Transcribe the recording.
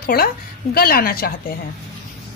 थोड़ा गलाना चाहते हैं।